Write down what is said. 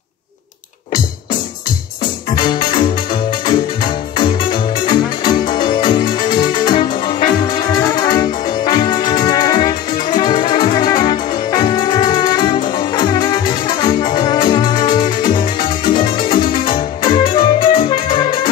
(no speech)